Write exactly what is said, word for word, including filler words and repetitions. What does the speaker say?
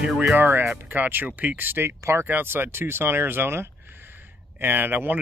Here we are at Picacho Peak State Park outside Tucson, Arizona, and I wanted